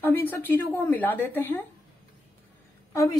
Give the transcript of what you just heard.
अब इन सब चीजों को हम मिला देते हैं। अब